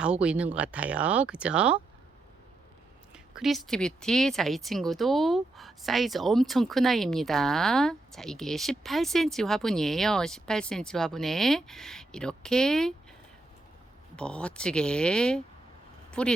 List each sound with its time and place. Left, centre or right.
0.0 s speech: centre
3.1 s speech: centre
14.2 s speech: centre